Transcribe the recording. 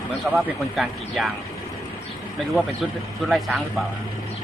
เหมือนกับว่าเป็นคนการกรีดยาง ไม่รู้ว่าเป็นชุดไล่ช้างหรือเปล่านะ